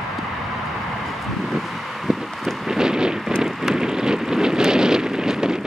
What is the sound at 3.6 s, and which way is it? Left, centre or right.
Wind noise, centre.